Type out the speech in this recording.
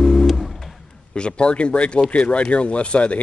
There's a parking brake located right here on the left side of the